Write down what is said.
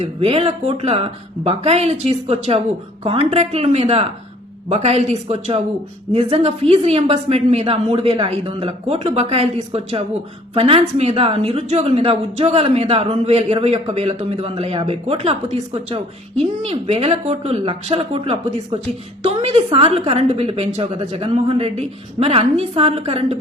వేల కోట్ల బకాయిలు తీసుకొచ్చావు, కాంట్రాక్టుల మీద బకాయిలు తీసుకొచ్చావు, నిజంగా ఫీజు రియంబర్స్మెంట్ మీద 3,500 కోట్లు బకాయిలు తీసుకొచ్చావు, ఫైనాన్స్ మీద, నిరుద్యోగుల మీద, ఉద్యోగాల మీద 21,950 కోట్ల అప్పు తీసుకొచ్చావు. ఇన్ని వేల కోట్లు, లక్షల కోట్లు అప్పు తీసుకొచ్చి 9 సార్లు కరెంటు బిల్లు పెంచావు కదా జగన్మోహన్ రెడ్డి. మరి అన్ని సార్లు కరెంటు